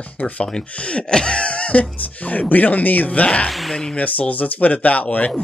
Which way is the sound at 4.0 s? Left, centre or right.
Left.